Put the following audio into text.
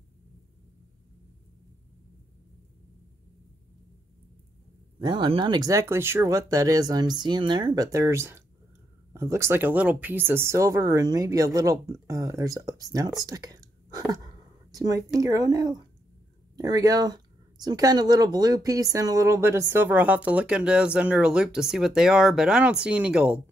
Well, I'm not exactly sure what that is I'm seeing there, but there's, it looks like a little piece of silver and maybe a little, there's, oops, now it's stuck to my finger, oh no. There we go. Some kind of little blue piece and a little bit of silver. I'll have to look into those under a loupe to see what they are, but I don't see any gold.